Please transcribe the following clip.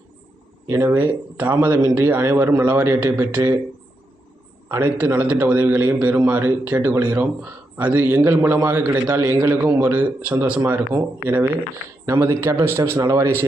எனவே தாமதமின்றி அனைவரும் நலவாரிய அட்டை பெற்று அனைத்து நலத்திட்ட உதவிகளையும் பெறுமாறு கேட்டுக்கொள்கிறோம். அது எங்கள் மூலமாக கிடைத்தால் எங்களுக்கும் ஒரு சந்தோஷமாக இருக்கும். எனவே நமது கேப்டன் ஸ்டெப்ஸ் நலவாரிய.